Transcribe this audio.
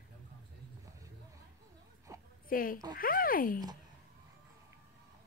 Say hi.